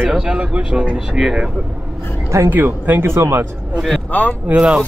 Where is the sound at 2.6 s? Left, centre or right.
Right.